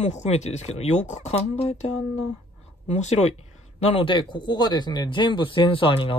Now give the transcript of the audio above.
も含めてですけど、よく考えてあんな。面白い。なので、ここがですね、全部センサーにな